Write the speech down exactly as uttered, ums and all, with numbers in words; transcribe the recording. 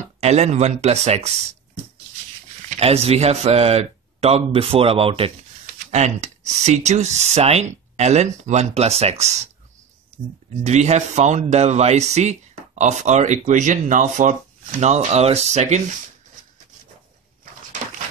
Ln one plus x, as we have uh, talked before about it, and C two sine ln one plus x. We have found the Y C of our equation. Now for now our second.